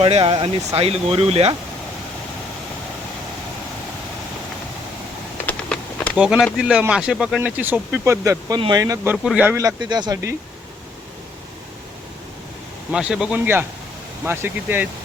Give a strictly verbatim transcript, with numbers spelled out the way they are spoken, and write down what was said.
पड्या आणि साहिल गोरिवल्या. कोकणातील मासे पकडण्याची सोपी पद्धत, पण मेहनत भरपूर घ्यावी लागते त्यासाठी. मासे बघून घ्या, मासे किती आहेत.